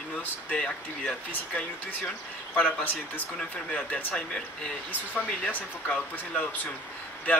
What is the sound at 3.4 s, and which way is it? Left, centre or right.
Speech, left.